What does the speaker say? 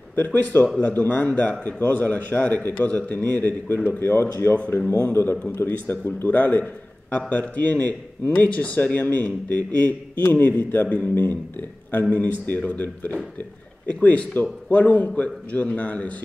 Per questo la domanda che cosa lasciare, che cosa tenere di quello che oggi offre il mondo dal punto di vista culturale appartiene necessariamente e inevitabilmente al ministero del prete. E questo qualunque giornale si